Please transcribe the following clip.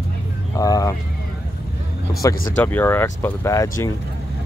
Looks like it's a WRX by the badging.